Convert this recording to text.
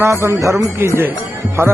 సనాతన ధర్మ కీ జై. హర.